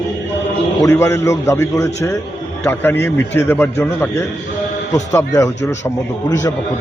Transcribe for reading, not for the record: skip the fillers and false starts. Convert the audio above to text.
পরিবারের লোক দাবি করেছে টাকা নিয়ে মিটিয়ে দেওয়ার জন্য তাকে প্রস্তাব দেওয়া হয়েছিল সম্ভবত পুলিশের পক্ষ।